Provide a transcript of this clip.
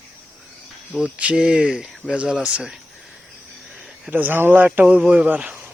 বুঝছি, ভেজাল আছে, এটা ঝামেলা একটা হইব এবার।